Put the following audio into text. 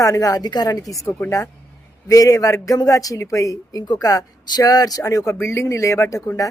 తానుగా అధికారాన్ని తీసుకోకుండా, వేరే వర్గముగా చీలిపోయి ఇంకొక చర్చ్ అని ఒక బిల్డింగ్ని లేబట్టకుండా.